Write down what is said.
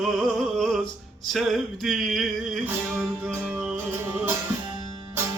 Sevdiği yardan.